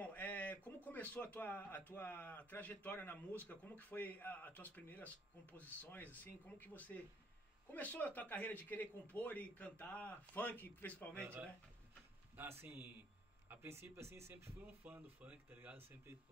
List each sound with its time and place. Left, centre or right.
0.0 s a sound: left
0.8 s speech: left
11.1 s speech: right
14.7 s speech: right